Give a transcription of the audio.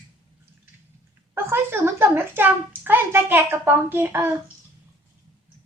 บ่เคยซื้อมาต้มจักเทื่อ เคยเห็นแต่แกะกระป๋องกิน เออ